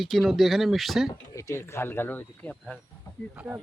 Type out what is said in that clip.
কি কি নদী এখানে মিশছে? এটা খাল গেল এদিকে আপনার।